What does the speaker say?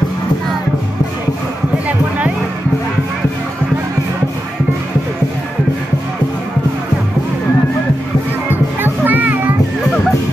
Đây là con đấy.